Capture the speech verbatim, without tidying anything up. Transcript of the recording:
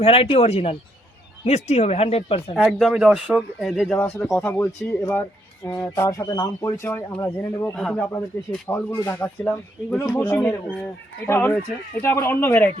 Variety original, মিষ্টি হবে hundred percent. একদমই দর্শক, এই যে যার সাথে কথা বলছি এবার আহ, তার সাথে নাম পরিচয় আমরা জেনে নেব। প্রথমে আপনাদেরকে সেই ফলগুলো দেখাচ্ছিলাম। কি কি এগুলো মৌসুমি লেবু। ধরনের, আহ, ফল এটা অন- রয়েছে। এটা আবার অন্য ভ্যারাইটি।